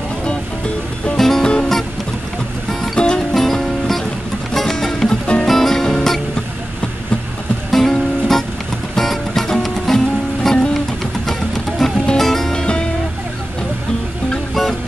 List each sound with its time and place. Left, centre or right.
1.1 s music: centre
2.7 s music: centre
5.2 s music: left
5.5 s music: centre
7.7 s music: centre
11.8 s music: centre
14.5 s music: centre